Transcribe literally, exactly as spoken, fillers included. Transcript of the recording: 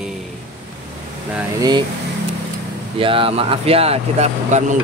Nah, ini ya maaf ya, kita bukan.